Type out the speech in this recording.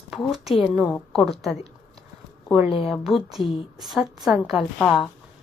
ಸ್ಫೂರ್ತಿಯನ್ನು ಕೊಡುತ್ತದೆ. ಒಳ್ಳೆಯ ಬುದ್ಧಿ, ಸತ್ಸಂಕಲ್ಪ.